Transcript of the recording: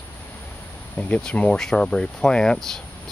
and get some more strawberry plants.